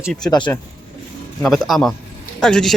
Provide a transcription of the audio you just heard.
Przyda się nawet AMA. Także dzisiaj.